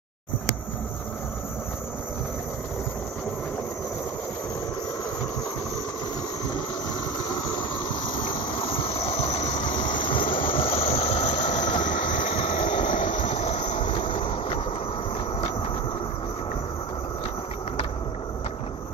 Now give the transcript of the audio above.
(no speech)